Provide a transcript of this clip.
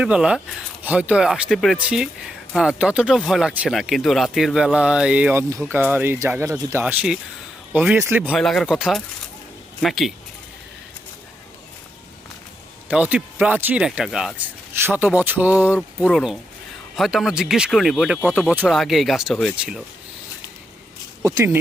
বেলা হয়তো আসতে পেরেছি, হ্যাঁ, ততটা ভয় লাগছে না, কিন্তু রাতের বেলা এই অন্ধকার এই জায়গাটা যদি আসি অবভিয়াসলি ভয় লাগার কথা নাকি? তা অতি প্রাচীন একটা গাছ, শত বছর পুরনো। হয়তো আমরা জিজ্ঞেস করে নিব এটা কত বছর আগে এই গাছটা হয়েছিল। অতি।